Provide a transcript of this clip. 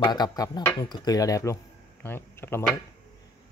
Ba cặp, cặp nào cũng cực kỳ là đẹp luôn. Đấy, rất là mới.